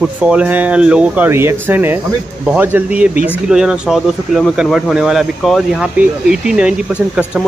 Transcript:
Footfall है and लोगों का रिएक्शन है, बहुत जल्दी ये 20 किलो जो है ना 100-200 किलो में कन्वर्ट होने वाला है, because यहाँ पे 80-90% कस्टमर।